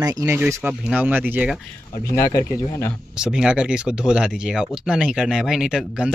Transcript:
इन्हें जो इसको आप भिंगा उंगा दीजिएगा और भिंगा करके जो है ना सो भिंगा करके इसको धो धा दीजिएगा, उतना नहीं करना है भाई, नहीं तो गंदा।